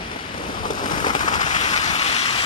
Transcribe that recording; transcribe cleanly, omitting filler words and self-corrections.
(no speech)